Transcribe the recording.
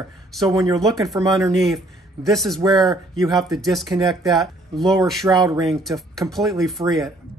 So when you're looking from underneath, this is where you have to disconnect that lower shroud ring to completely free it.